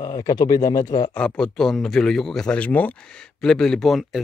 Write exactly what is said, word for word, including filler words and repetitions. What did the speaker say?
εκατόν πενήντα μέτρα από τον βιολογικό καθαρισμό. Βλέπετε λοιπόν.